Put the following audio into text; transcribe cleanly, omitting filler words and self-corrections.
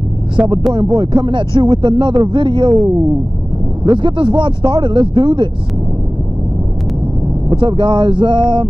Salvadorian boy coming at you with another video. Let's get this vlog started. Let's do this. What's up, guys?